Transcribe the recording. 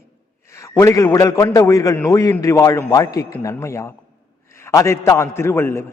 உலகில் உடல் கொண்ட உயிர்கள் நோயின்றி வாழும் வாழ்க்கைக்கு நன்மையாகும். அதைத்தான் திருவள்ளுவர்.